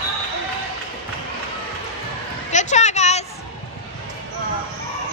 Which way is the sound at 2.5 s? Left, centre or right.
Left.